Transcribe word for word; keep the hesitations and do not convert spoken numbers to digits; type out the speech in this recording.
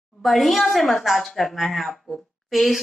बढ़िया से मसाज करना है आपको फेस।